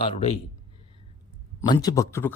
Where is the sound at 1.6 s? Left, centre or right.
Centre.